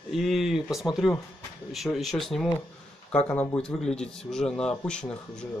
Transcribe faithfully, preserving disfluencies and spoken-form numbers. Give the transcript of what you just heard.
И посмотрю, еще, еще сниму, как она будет выглядеть уже на опущенных, уже.